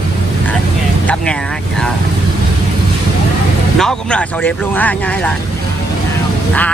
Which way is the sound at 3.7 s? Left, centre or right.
Centre.